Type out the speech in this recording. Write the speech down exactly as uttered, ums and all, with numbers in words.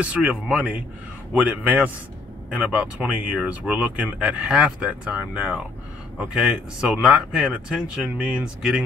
History of money would advance in about twenty years. We're looking at half that time now. Okay, so not paying attention means getting